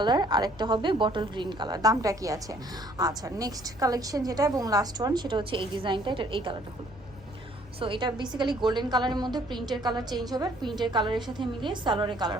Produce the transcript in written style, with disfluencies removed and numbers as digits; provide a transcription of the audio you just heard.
Colour, আর একটা হবে bottle green colour. দামটা কি আছে? আচ্ছা, নেক্সট কালেকশন যেটা এবং লাস্ট ওয়ান, সেটা হচ্ছে এই ডিজাইনটা। এটার এই কালারটা হলো। সো এটা বেসিক্যালি গোল্ডেন কালারের মধ্যে প্রিন্টের কালার চেঞ্জ হবে, আর প্রিন্টের কালারের সাথে মিলিয়ে সালোয়ারের কালার।